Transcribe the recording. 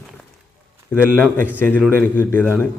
ഇതെല്ലാം എക്സ്ചേഞ്ചിലൂടെ എനിക്ക് കിട്ടിയതാണ്.